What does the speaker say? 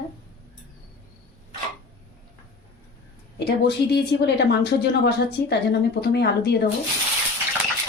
এটা বসিয়ে দিয়েছি বলে এটা মাংসের জন্য বসাচ্ছি, তার জন্য আমি প্রথমেই আলু দিয়ে দেবো।